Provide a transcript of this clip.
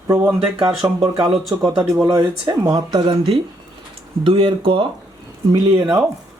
প্রবন্ধে কার সম্পর্কে আলোচ্য কথাটি বলা হয়েছে? মহাত্মা গান্ধী। 2-এর ক মিলিয়ে নাও।